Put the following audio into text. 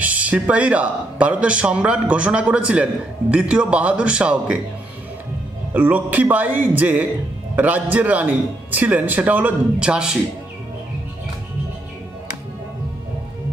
সিপাহীরা ভারতের সম্রাট ঘোষণা করেছিলেন দ্বিতীয় বাহাদুর শাহকে। লক্ষ্মীবাই যে রাজ্যের রানী ছিলেন সেটা হলো ঝাঁসি।